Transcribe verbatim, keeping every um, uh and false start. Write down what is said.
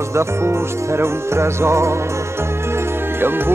De fusta era un tresor i amb.